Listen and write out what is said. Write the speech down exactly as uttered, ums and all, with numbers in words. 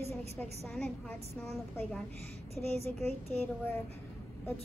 And expect sun and hard snow on the playground. Today is a great day to wear a